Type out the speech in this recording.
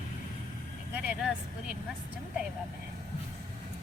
ઘરે રસ પૂરી મસ્ત જમતા આવ્યા મેં.